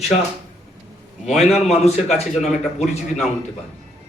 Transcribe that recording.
ইচ্ছা ময়নার মানুষের কাছে যেন আমি একটা পরিচিতি নাম হতে পারি।